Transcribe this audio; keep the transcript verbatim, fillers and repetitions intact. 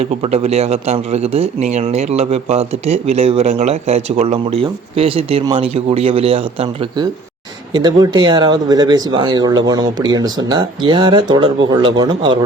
உட்பட்ட விலையாகத்தான் இருக்குது. நீங்கள் நேரில் போய் பார்த்துட்டு விலை விவரங்களை காய்ச்சி கொள்ள முடியும். பேசி தீர்மானிக்கக்கூடிய விலையாகத்தான் இருக்குது. இந்த வீட்டை யாராவது விலை பேசி வாங்கிக் கொள்ள வேணும் அப்படின்னு சொன்னால் யாரை தொடர்பு கொள்ள வேணும்? அவர்கள்.